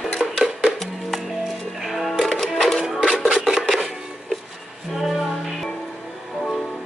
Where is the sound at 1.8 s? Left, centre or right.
Centre.